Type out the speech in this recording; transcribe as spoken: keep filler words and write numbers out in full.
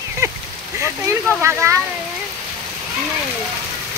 तो इनको भगा रहे हैं। नहीं।